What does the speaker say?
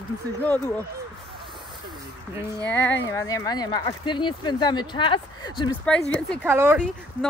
Siodło. Nie, nie ma, nie ma, nie ma. Aktywnie spędzamy czas, żeby spalić więcej kalorii. No.